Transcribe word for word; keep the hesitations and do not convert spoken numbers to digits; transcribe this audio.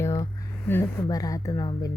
ഇന്നിപ്പോൾ ബറാത്ത് നോമ്പിന്റെ.